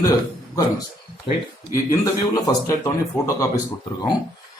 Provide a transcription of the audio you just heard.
உட்காருங்க sir. Right, இந்த வியூவில் ஃபர்ஸ்ட் எடுத்தோடனே ஃபோட்டோ காப்பீஸ் கொடுத்துருக்கோம்.